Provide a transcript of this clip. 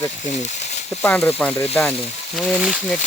तुम्ही ते पांढरे पांढरे दाणे. मग हे मिशनेट.